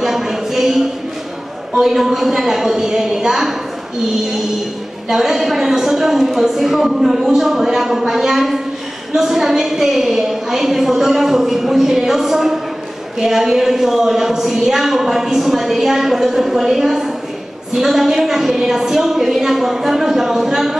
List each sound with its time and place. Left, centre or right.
0.0 s a sound: centre
1.8 s speech: centre
5.1 s speech: centre